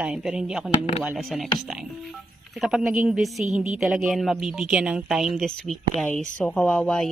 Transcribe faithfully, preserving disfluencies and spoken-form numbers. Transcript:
Time, pero hindi ako naniniwala sa next time. Kasi kapag naging busy, hindi talaga yan mabibigyan ng time this week, guys. So, kawawa.